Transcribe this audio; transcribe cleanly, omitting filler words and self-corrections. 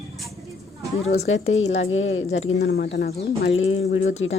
ఈ రోజుకైతే ఇలాగే జరిగిందనమాట నాకు. మళ్ళీ వీడియో తీయడానికి.